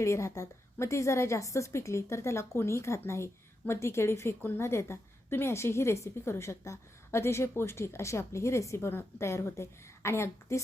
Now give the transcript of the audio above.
केळी राहतात, मग ती जरा जास्तच पिकली तर त्याला कोणीही खात नाही. मग ती केळी फेकून न देता तुम्ही अशी ही रेसिपी करू शकता. अतिशय पौष्टिक अशी आपली ही रेसिपी बनवून तयार होते आणि अगदी.